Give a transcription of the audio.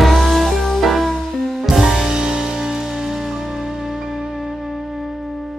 (no speech)